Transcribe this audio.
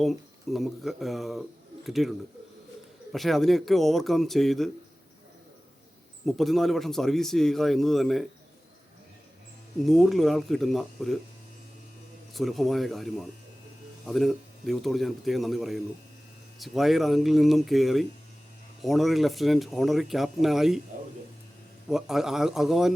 നമുക്ക് കിട്ടിയിട്ടുണ്ട്. പക്ഷേ അതിനെയൊക്കെ ഓവർകം ചെയ്ത് 34 വർഷം സർവീസ് ചെയ്യുക എന്നത് തന്നെ 100-ലൊരാൾക്ക് കിട്ടുന്ന ഒരു സുലഭമായ കാര്യമാണ്. അതിന് ദൈവത്തോട് ഞാൻ പ്രത്യേകം നന്ദി പറയുന്നു. സിപായി റാങ്കിൽ നിന്നും കയറി honorary lieutenant, honorary ക്യാപ്റ്റനായി ആകാൻ.